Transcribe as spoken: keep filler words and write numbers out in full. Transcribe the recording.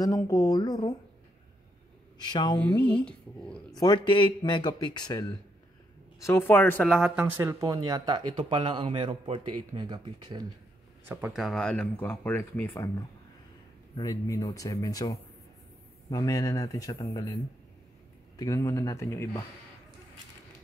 Ng color, oh. Xiaomi. Beautiful. forty-eight megapixel. So far, sa lahat ng cellphone yata, ito pa lang ang merong forty-eight megapixel. Sa pagkakaalam ko, ah. Correct me if I'm wrong. Redmi Note seven. So, mamaya na natin siya tanggalin. Tignan muna natin yung iba.